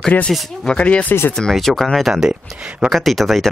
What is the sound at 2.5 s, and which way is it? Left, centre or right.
Speech, right.